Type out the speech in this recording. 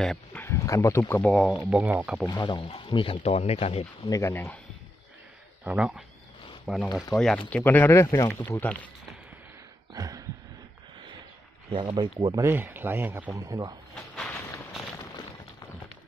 บคันบ่ทุบก็บ่งอกครับผม เราต้องมีขั้นตอนในการเฮ็ดในการหยังครับเนาะ บ่าวน้องก็ขออนุญาตเก็บก่อนเด้อครับเด้อพี่น้องทุกผู้ท่าน อยากเอาใบกวดมาเด้ หลายแห่งครับผม เห็นบ่